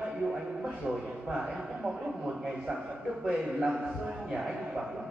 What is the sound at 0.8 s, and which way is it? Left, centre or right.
A man's voice, centre.